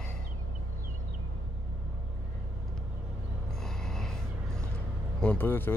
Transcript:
Come potete